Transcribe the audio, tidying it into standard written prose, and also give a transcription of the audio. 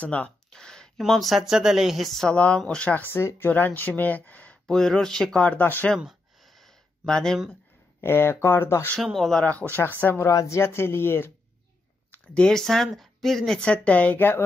İmam Səccad əleyhissalam o şəxsi görən kimi buyurur ki, qardaşım, mənim qardaşım olaraq o şəxsə müraciət eləyir. Deyirsən, bir neçə dəqiqə.